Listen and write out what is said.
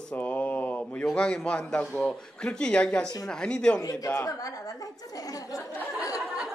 뭐 요강에 뭐 한다고 그렇게 이야기하시면 아니 되옵니다. 제가 말 안 한다 했잖아요.